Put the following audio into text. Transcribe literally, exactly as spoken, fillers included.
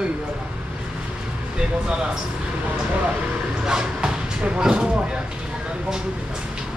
第五十啦，第五十啦，第五十。